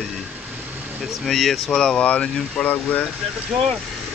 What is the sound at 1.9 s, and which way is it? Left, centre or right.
Speech, left.